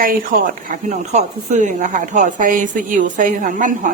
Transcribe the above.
ก่ทอดค่ะพี่น้องทอดซื่อๆนี่แหละค่ะทอดใส่ซีอิ๊วใส่น้ำมันหอย